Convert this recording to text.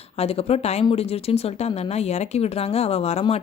அதுக்கப்புறம் டைம் முடிஞ்சிருச்சுன்னு சொல்லிட்டு அந்த அண்ணா இறக்கி விடுறாங்க. அவள் வரமாட்டா.